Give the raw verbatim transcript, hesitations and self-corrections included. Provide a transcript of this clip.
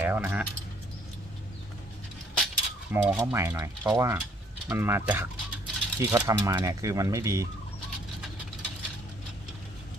แล้วนะฮะ โมเขาใหม่หน่อย เพราะว่ามันมาจาก ที่เขาทำมาเนี่ยคือมันไม่ดี